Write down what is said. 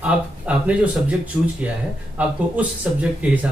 आपने जो subject choose किया है, आपको उस सब्जेक्ट के हिसाब।